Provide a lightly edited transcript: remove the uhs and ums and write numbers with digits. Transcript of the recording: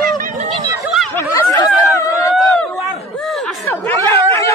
Begini dua. Keluar. Astagfirullah.